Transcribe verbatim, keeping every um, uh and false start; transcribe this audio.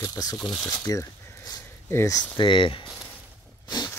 ¿Qué pasó con estas piedras? Este...